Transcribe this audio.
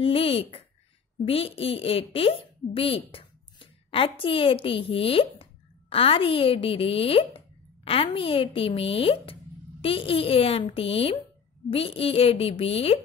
Leak, BEAT beat, HEAT heat, READ read, MEAT meet, TEAM team, BEAD bead.